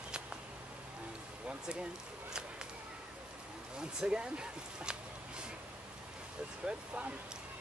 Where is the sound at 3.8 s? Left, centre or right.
Centre.